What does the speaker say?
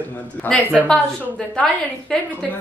Nëse pa shumë detaje, rikthehemi tek.